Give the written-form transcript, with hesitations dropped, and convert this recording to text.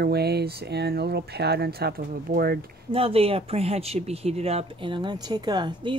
Ways and a little pad on top of a board. Now the printhead should be heated up, and I'm going to take these.